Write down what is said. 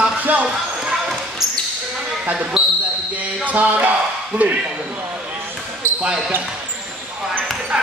Top shelf. Had the brothers at the game. Time out. Blue. Fire back.